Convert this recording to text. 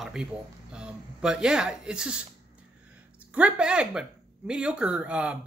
Of people. But yeah, it's just great bag, but mediocre.